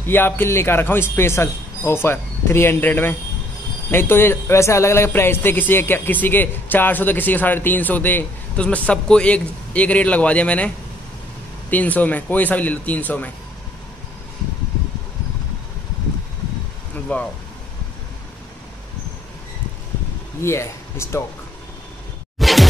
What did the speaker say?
ये आपके लिए लेकर रखा हूँ स्पेशल ऑफर 300 में। नहीं तो ये वैसे अलग अलग प्राइस थे, किसी के 400 थे, किसी के 350 थे, तो उसमें सबको एक एक रेट लगवा दिया मैंने 300 में। कोई सा भी ले लो 300 में। वाह, ये है स्टॉक।